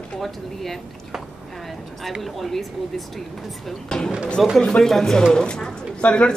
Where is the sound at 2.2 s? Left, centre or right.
Centre.